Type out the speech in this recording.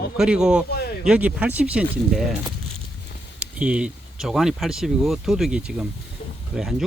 그리고 여기 80cm인데 이 조간이 80이고 두둑이 지금 거의 한